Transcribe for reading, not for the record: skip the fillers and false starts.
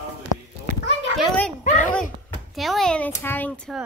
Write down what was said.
Dylan is having to.